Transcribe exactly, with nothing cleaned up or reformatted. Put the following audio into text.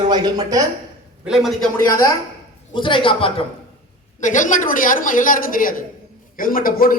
ரூபாய் ஹெல்மெட்டு விலை மதிக்க முடியாத உசுரை காப்பாற்றும். இந்த ஹெல்மெட்டினுடைய அருமை எல்லாருக்கும் தெரியாது. ஹெல்மெட்டை போட்டு.